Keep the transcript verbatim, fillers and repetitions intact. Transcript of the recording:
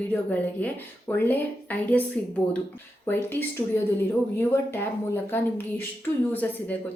ವೀಡಿಯೋಗಳಿಗೆ ಒಳ್ಳೆ ಐಡಿಯಾಸ್ ಸಿಗ್ಬೋದು. Y T ಸ್ಟುಡಿಯೋದಲ್ಲಿರೋ viewer tab ಮೂಲಕ ನಿಮಗೆ ಎಷ್ಟು ಯೂಸಸ್ ಇದೆ ಗೊತ್ತಾ?